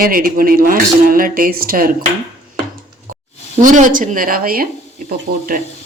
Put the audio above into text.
Ready பண்ணிடலாம். இது நல்லா டேஸ்ட்டாக இருக்கும். ஊற வச்சுருந்த ரவையை இப்போ போட்டுறேன்.